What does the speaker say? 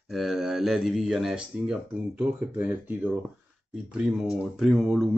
Lady Vivian Hastings, appunto, che prende il titolo il primo volume.